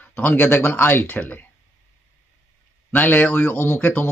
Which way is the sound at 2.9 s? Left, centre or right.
Left.